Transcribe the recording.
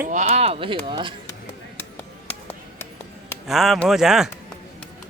વાહ ભાઈ વાહ. હા, મોજ. હા.